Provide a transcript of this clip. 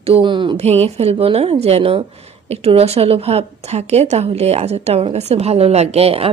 ভেঙে ফেলবো না, যেন একটু রসালো ভাব থাকে, তাহলে আচারটা আমার কাছে ভালো লাগে।